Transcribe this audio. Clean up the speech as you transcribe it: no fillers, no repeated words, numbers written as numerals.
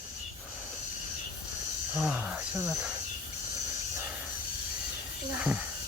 아, 시원하다.